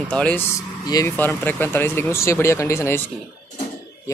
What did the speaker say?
45, ये भी farm track 45, लेकिन उससे बढ़िया कंडीशन है इसकी।